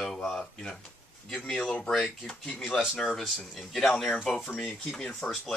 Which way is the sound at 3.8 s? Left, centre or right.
Centre.